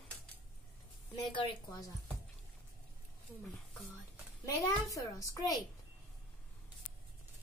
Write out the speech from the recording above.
Mega Rayquaza. Oh my god. Mega Ampharos, great.